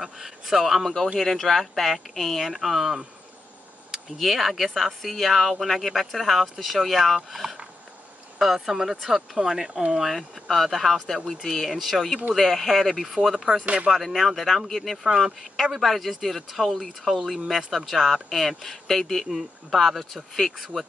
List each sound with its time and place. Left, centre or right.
0.0 s speech: centre
1.2 s speech: centre
13.7 s speech: right
13.9 s speech: centre
15.0 s speech: centre